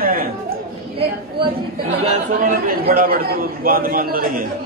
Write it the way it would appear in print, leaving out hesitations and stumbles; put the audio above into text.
फटाफट, तू बाद में अंदर ही है।